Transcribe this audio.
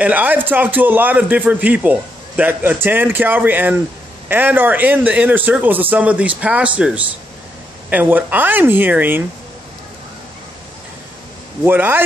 And I've talked to a lot of different people that attend Calvary and are in the inner circles of some of these pastors. And what I'm hearing, what I